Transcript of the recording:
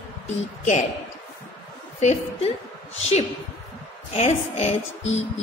T, cat. Fifth, ship. S-H-E-E.